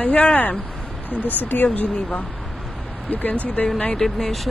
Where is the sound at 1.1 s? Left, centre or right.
Right.